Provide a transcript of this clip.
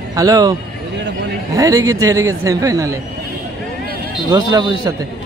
Hello, হেরে গেছে সেমিফাইনালে রসুলাপুরের সাথে।